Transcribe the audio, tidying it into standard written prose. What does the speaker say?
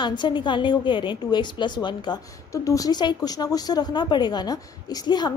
Answer निकालने को कह रहे हैं 2x + 1 का, तो दूसरी साइड कुछ ना कुछ तो रखना पड़ेगा ना, इसलिए हम।